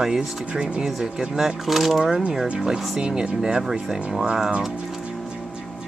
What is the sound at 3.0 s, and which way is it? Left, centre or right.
Speech, right.